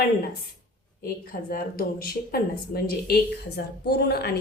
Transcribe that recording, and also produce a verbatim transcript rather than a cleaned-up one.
पन्नास, एक हजार दोनशे पन्नास म्हणजे एक हजार पूर्ण आणि.